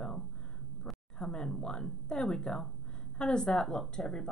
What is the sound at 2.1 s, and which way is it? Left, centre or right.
Speech, centre.